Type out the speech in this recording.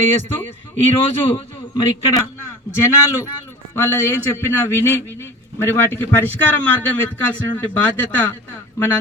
చేస్తూ ఈరోజు మరి ఇక్కడ జనాలు వాళ్ళ ఏం చెప్పినా విని మరి వాటికి పరిష్కార మార్గం వెతకాల్సినటువంటి బాధ్యత మన.